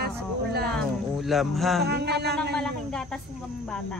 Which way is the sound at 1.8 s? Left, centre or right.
Right.